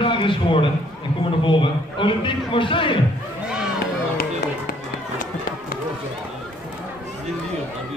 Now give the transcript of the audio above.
Is geworden. En kom maar naar voren. Olympique Marseille.